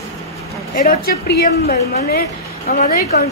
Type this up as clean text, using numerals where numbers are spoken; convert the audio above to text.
এটা হচ্ছে প্রিএম্বল, মানে আমাদের।